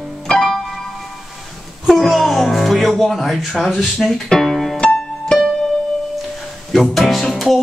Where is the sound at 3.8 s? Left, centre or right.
Centre.